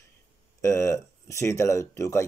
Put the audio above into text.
Siitä löytyy kaikki.